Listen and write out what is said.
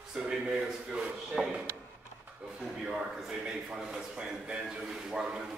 So they made us feel ashamed of who we are because they made fun of us playing the banjo, eating watermelon.